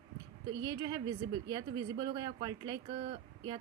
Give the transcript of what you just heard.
तो ये जो है विजिबल, या तो विजिबल होगा या कॉल्ट लाइक या।